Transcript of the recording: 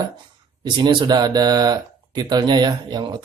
Di sini sudah ada titelnya ya, yang